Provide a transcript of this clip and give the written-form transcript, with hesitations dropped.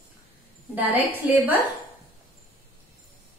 Direct labour.